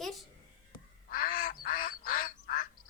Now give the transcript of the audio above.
Gir.